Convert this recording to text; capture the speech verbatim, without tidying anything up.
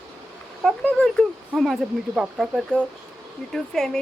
बाप्पा करतो हा माझा मिठू बाप्पा करतो. YouTube family.